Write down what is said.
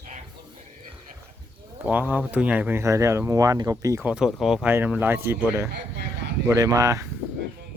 ວ້າວ ປະຕູໃຫຍ່เพิ่นใส่แล้ว เมื่อวานนี่ก็ปี้ขอโทษขออภัยนำหลายที่บ่ได้มา